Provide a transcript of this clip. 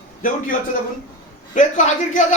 দেখুন কি হচ্ছে, দেখুন। प्रेत को हाजिर किया।